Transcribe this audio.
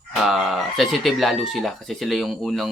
Sensitive lalo sila kasi sila yung unang